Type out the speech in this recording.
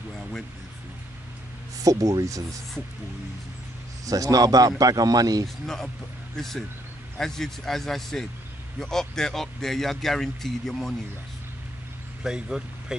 Where I went there for. Football reasons. Football reasons. So it's not about bag of money. It's not about, listen, as I said, you're up there, you're guaranteed your money, Ras. Play good, pay.